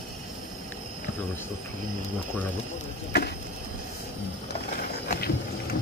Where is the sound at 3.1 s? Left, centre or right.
Left.